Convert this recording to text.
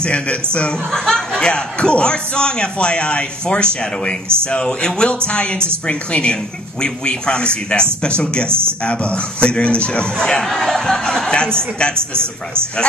It, so yeah, cool. Our song, FYI, foreshadowing, so it will tie into spring cleaning. We promise you that. Special guests, ABBA, later in the show. Yeah, that's the surprise.